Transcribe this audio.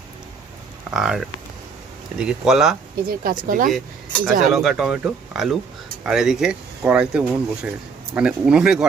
আর এদিকে কলা, এই যে কাঁচকলা, এদিকে কাঁচা লঙ্কা, টমেটো, আলু, আর এদিকে কড়াইতে উনুন বসে গেছে, মানে উনুনে।